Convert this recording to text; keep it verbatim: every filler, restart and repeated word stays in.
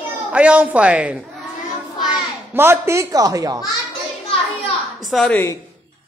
I am fine. మా teak ఆహయాన్. ఈసారి.